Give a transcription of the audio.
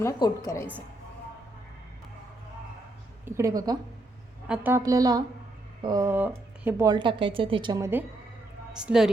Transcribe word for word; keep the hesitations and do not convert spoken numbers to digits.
Coat करायचं. इकडे बघा, आता आपल्याला हे बॉल टाकायचं आहे त्याच्यामध्ये स्लरी.